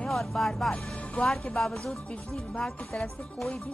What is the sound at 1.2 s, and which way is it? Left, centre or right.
Speech, left.